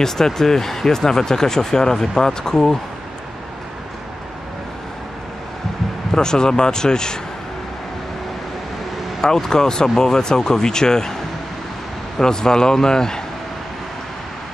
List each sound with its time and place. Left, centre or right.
0.0 s speech: centre
6.1 s speech: centre
9.2 s speech: centre
12.2 s speech: centre